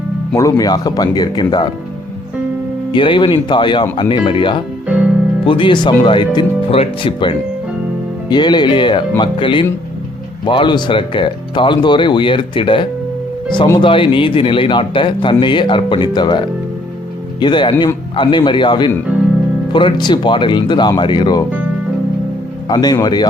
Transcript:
முழுமையாக பங்கேற்கின்றார். இறைவனின் தாயாம் அன்னை மரியா புதிய சமுதாயத்தின் புரட்சி பெண். ஏழை எளிய மக்களின் வாழ்வு சிறக்க, தாழ்ந்தோரை உயர்த்திட, சமுதாய நீதி நிலைநாட்ட தன்னையே அர்ப்பணித்தவர். இதை அன்னை மரியாவின் புரட்சி பாடலிலிருந்து நாம் அறிகிறோம். அன்னை மரியா.